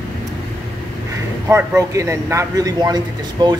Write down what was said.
Heartbroken and not really wanting to dispose